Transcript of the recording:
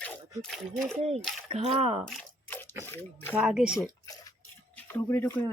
কি হয়েছে? ঘা ঘা গেছে, টুকরে টুকরে।